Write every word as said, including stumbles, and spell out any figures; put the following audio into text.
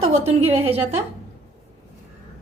आता वतून घेऊया ह्याच्यात.